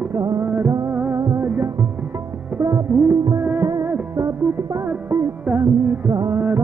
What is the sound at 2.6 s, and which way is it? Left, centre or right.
Music, right.